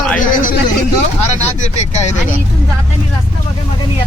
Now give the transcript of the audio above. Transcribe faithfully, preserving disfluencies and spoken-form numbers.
अरे ना, ते टेक काय आणि इथून जाताना रस्ता बघा मग.